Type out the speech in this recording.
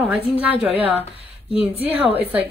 喺尖沙咀啊，然之後 it's like。